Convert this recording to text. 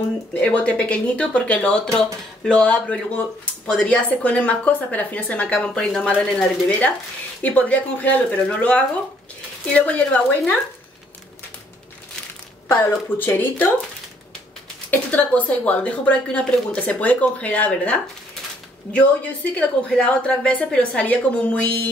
El bote pequeñito porque lo otro lo abro y luego podría hacer con él más cosas, pero al final se me acaban poniendo malo en la nevera y podría congelarlo, pero no lo hago. Y luego hierbabuena para los pucheritos. Esta otra cosa igual, dejo por aquí una pregunta, ¿se puede congelar, verdad? Yo sí que lo congelaba otras veces, pero salía como muy...